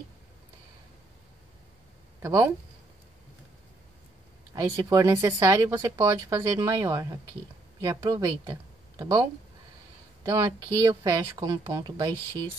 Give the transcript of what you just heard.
Tá bom? Aí, se for necessário, você pode fazer maior aqui. Já aproveita, tá bom? Então, aqui eu fecho com um ponto baixíssimo.